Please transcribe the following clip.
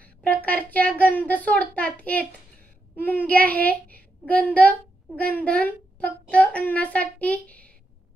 प्रकारच्या गंध सोडतात येत. मुंग्या हे गंधन फक्त अन्नासाठी.